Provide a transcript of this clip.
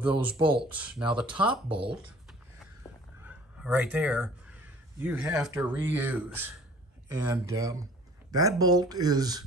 Those bolts. Now the top bolt right there, you have to reuse. And that bolt is